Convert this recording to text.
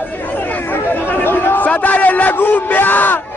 Satán en la cumbia.